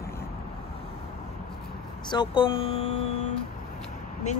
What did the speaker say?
So kung